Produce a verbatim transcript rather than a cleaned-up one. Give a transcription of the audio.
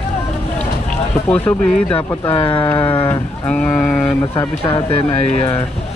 Supposed to be, dapat uh, ang uh, nasabi sa atin ay uh,